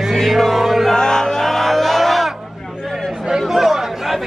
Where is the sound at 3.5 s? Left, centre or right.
Centre.